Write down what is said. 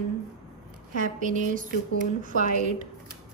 Happiness, सुकून, fight.